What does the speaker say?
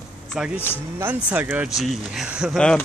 Sage ich Nansagaji.